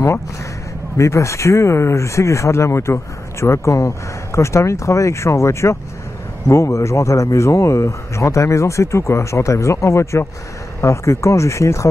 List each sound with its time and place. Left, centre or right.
0.9 s speech: left